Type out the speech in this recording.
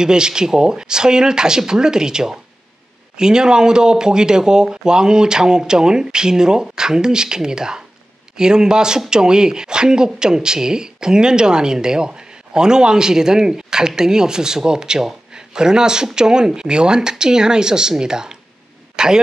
유배시키고 서인을 다시 불러들이죠. 인현왕후도 복위되고 왕후 장옥정은 빈으로 강등시킵니다. 이른바 숙종의 환국정치, 국면전환인데요. 어느 왕실이든 갈등이 없을 수가 없죠. 그러나 숙종은 묘한 특징이 하나 있었습니다.